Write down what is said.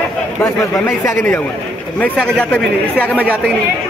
बस बस बस, मैं इससे आगे नहीं जाऊँगा, मैं इससे आगे जाता भी नहीं, इससे आगे मैं जाता ही नहीं।